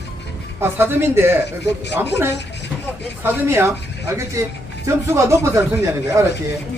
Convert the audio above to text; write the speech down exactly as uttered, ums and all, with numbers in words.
아, 사 점인데, 아무거나 해. 사 점이야. 알겠지? 점수가 높은 사람 승리하는 거야. 알았지?